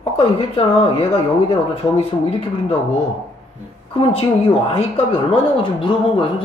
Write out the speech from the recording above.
아까 얘기했잖아. 얘가 0이 되는 어떤 점이 있으면 이렇게 그린다고. 그러면 지금 이 y 값이 얼마냐고 지금 물어본 거야.